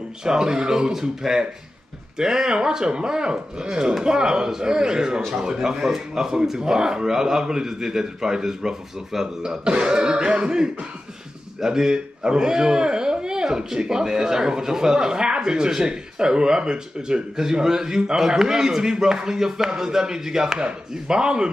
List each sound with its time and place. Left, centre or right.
0.2 s speech: centre